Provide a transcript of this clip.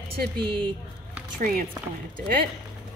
To be transplanted.